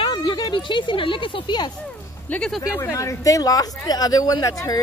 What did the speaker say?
You're gonna be chasing her. Look at Sophia's. Look at Sophia's buddy. They lost the other one that's hers.